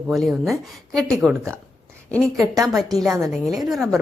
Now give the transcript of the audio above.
ഇതുപോലെ ഒന്ന് കെട്ടിക്കൊടുക്കുക. ഇനി കെട്ടാൻ പറ്റിയില്ല എന്നുണ്ടെങ്കിൽ ഒരു റബ്ബർ